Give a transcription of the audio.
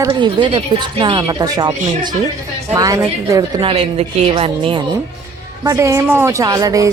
ఇవే తెప్పించుకున్నాను అనమాట షాప్ నుంచి. మా ఆయన అయితే తిడుతున్నాడు ఎందుకు ఇవన్నీ అని. బట్ ఏమో చాలా డేస్.